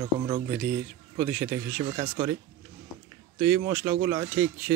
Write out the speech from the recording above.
রকম রোগ ব্যাধির প্রতিষেধক হিসেবে কাজ করে। তো এই মশলাগুলো ঠিক।